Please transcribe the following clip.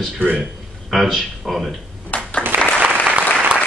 His career. Aj Ahmed.